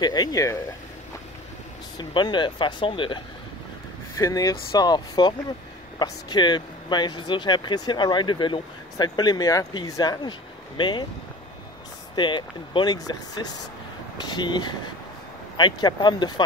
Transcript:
Hey, c'est une bonne façon de finir ça en forme parce que, ben, je veux dire, j'ai apprécié la ride de vélo. C'était pas les meilleurs paysages, mais c'était un bon exercice. Puis, être capable de faire